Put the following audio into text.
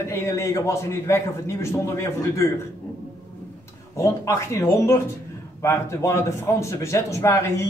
Het ene leger was er niet weg of het nieuwe stond er weer voor de deur. Rond 1800 waren de Franse bezetters waren hier.